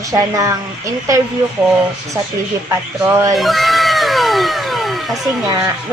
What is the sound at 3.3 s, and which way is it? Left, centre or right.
Cat, centre.